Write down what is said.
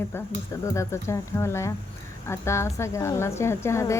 इथं नुसतं दुधाचा चहा ठेवला आहे. आता सगळ्यांना चहा चहा.